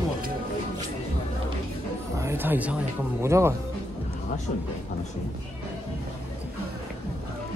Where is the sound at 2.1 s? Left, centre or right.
Centre.